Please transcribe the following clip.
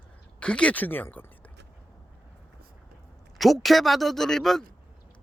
그게 중요한 겁니다. 좋게 받아들이면.